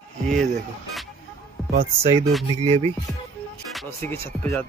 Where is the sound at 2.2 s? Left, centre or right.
Centre.